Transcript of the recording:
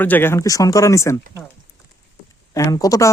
জায়গায় এখন কি সন করা নিছেন? এখন কতটা?